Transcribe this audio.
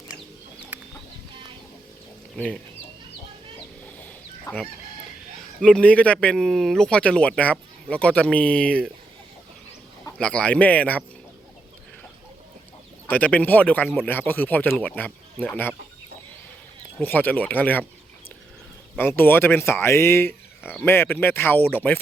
นี่ นะครับ รุ่นนี้ก็จะเป็นลูกพ่อจรวดนะครับ แล้วก็จะมี หลากหลายแม่นะครับ แต่จะเป็นพ่อเดียวกันหมดเลยครับ ก็คือพ่อจรวดนะครับเนี่ยนะครับ ลูกพ่อจรวดทั้งนั้นเลยครับ บางตัวก็จะเป็นสาย แม่เป็นแม่เทาดอกไม้